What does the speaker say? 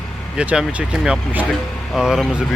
Geçen bir çekim yapmıştık. Ahırımızı.